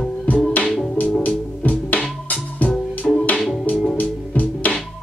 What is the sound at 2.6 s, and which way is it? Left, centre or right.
Music, left.